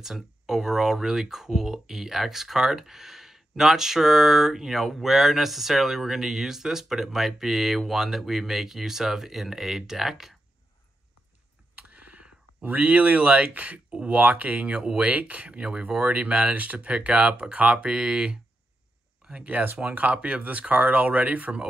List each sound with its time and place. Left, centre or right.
0.0 s speech: centre
11.7 s a sound: right
13.0 s speech: right
19.5 s speech: right
19.8 s speech: right